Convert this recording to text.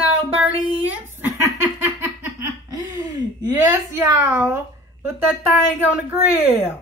Burnt ends. Yes, y'all. Put that thing on the grill.